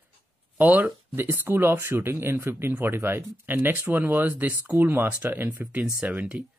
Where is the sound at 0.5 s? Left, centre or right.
Right.